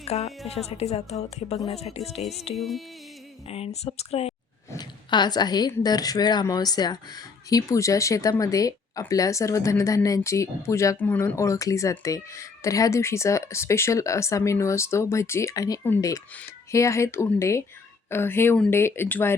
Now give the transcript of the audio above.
का कशासाठी जात आहोत हे बघण्यासाठी stay tune and subscribe. आज आहे दर्शवेळ अमावस्या. ही पूजा शेतामध्ये आपल्या सर्व धनधान्यांची पूजा म्हणून ओळखली जाते. तर ह्या दिवशीचा स्पेशल असा मेनू असतो भजी आणि उंडे. हे आहेत उंडे. हे उंडे ज्वारी.